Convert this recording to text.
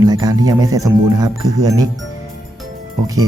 รายการที่ยังไม่เสร็จสมบูรณ์นะครับ คืออันนี้ โอเค